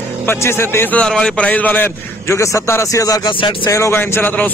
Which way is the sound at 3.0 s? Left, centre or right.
Left.